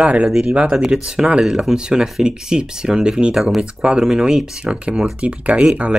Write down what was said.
La derivata direzionale della funzione f di xy, definita come x quadro meno y, che moltiplica e alla